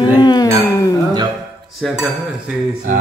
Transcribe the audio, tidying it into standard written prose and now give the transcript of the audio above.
C'est un café, c'est.